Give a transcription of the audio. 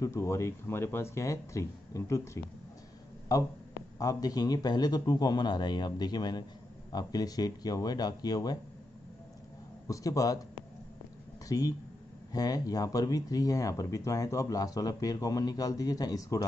2 और एक हमारे पास क्या है 3 इंटू 3। अब आप देखेंगे पहले तो 2 कॉमन आ रहा है, आप देखिए मैंने आपके लिए शेड किया हुआ है, डार्क किया हुआ है। उसके बाद 3 है, यहाँ पर भी 3 है, यहाँ पर भी तो है, तो आप लास्ट वाला पेयर कॉमन निकाल दीजिए, चाहे इसको।